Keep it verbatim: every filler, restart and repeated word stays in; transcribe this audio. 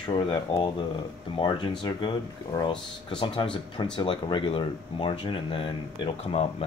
Sure that all the, the margins are good, or else, 'cause sometimes it prints it like a regular margin and then it'll come out messed.